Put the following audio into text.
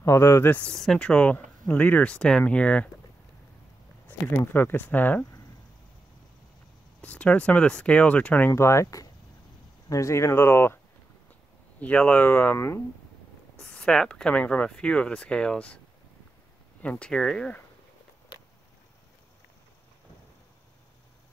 Although this central leader stem here, see if we can focus that. Some of the scales are turning black. There's even a little yellow sap coming from a few of the scales interior.